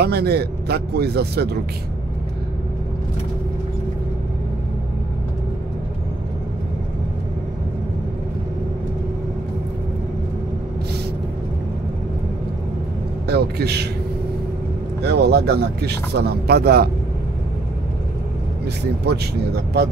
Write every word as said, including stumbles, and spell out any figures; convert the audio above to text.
Mene, tako i za sve drugi. Evo kiše. Evo lagana kišica nam pada. Mislim, počinje da pada.